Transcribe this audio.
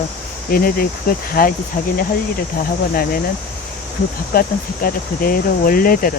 얘네들이 그걸 다 이제 자기네 할 일을 다 하고 나면은 그 바꿨던 색깔을 그대로 원래대로.